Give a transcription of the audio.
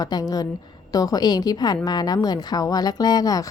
แต่เงิน ตัวเขาเองที่ผ่านมานะเหมือนเขาอะแรกๆอะ